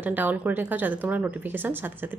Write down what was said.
বাটনটা অল করে রেখো, যাতে তোমরা নোটিফিকেশান সাথে সাথে।